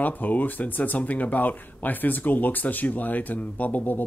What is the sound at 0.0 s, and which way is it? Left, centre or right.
Speech, left.